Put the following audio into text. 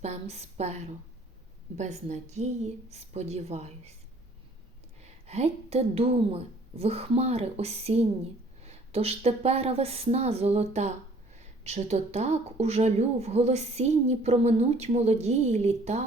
Спем сперо, без надії сподіваюсь. Геть те думи, ви хмари осінні, то ж тепера весна золота, чи то так у жалю в голосінні проминуть молодії літа?